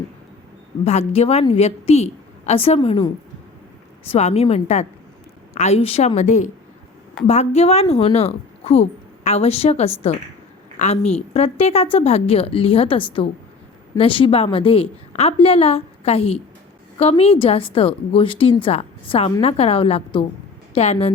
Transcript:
भाग्यवान व्यक्ती असं म्हणू. स्वामी म्हणतात, आयुष्यामध्ये भाग्यवान होणं खूप आवश्यक असतं. आम्ही प्रत्येकाचं भाग्य लिहत असतो. नशिबामध्ये आपल्याला काही कमी जास्त गोष्टींचा सामना करावा लागतो. त्यानंतर.